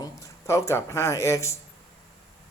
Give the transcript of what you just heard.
เท่ากับ 5x